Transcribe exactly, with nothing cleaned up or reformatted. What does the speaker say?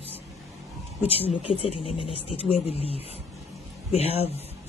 Which is located in Emene State where we live. We have.